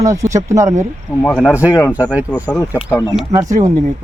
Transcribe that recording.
చెప్తున్నారు మీరు? మాకు నర్సరీ ఉంది సార్, రైతులు వస్తారు, చెప్తా ఉన్నాము. నర్సరీ ఉంది మీకు.